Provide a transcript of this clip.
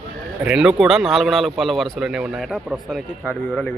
రెండు కూడా నాలుగు నాలుగు పళ్ళ వరుసలోనే ఉన్నాయట. ప్రస్తుతానికి కాడి వివరాలు.